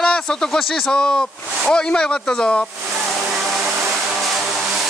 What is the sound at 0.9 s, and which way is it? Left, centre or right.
Speech, centre.